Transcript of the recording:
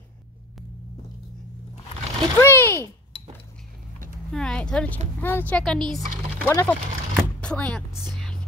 Be free! Alright, time to check on these wonderful plants.